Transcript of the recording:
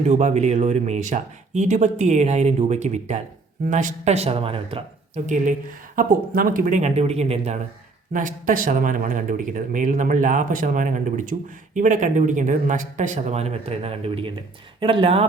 രൂപ വിലയുള്ള ഒരു മേശ 27,000 രൂപയ്ക്ക് വിറ്റാൽ നഷ്ട ശതമാനം എത്ര? ഓക്കെ അല്ലേ? അപ്പോൾ നമുക്കിവിടെ കണ്ടുപിടിക്കേണ്ടത് എന്താണ്? നഷ്ട ശതമാനമാണ് കണ്ടുപിടിക്കേണ്ടത്. മേളിൽ നമ്മൾ ലാഭ ശതമാനം കണ്ടുപിടിച്ചു. ഇവിടെ കണ്ടുപിടിക്കേണ്ടത് നഷ്ട ശതമാനം എത്രയെന്നാണ് കണ്ടുപിടിക്കേണ്ടത്. എടാ, ലാഭ